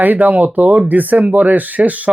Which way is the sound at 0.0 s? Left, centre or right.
Right.